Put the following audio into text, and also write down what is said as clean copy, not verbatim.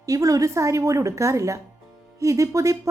ഇവളൊരു സാരി പോലും ഉടുക്കാറില്ല. ഇതിപ്പോ ദേ.